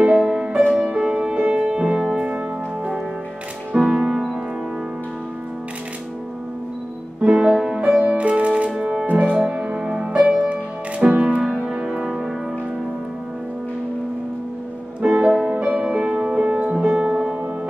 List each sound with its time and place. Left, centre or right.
0.1 s music: centre
3.7 s music: centre
7.2 s music: right
9.3 s music: centre
10.4 s music: right
11.9 s music: centre
15.0 s music: right